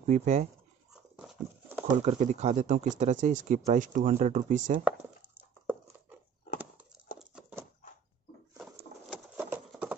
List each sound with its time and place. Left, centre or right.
0.0 s speech: right
1.1 s horse: centre
1.9 s speech: right
7.2 s a sound: centre
9.1 s horse: centre